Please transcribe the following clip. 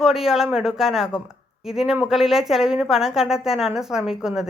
കോടിയോളം എടുക്കാനാകും. ഇതിനു മുകളിലെ ചെലവിന് പണം കണ്ടെത്താനാണ് ശ്രമിക്കുന്നത്.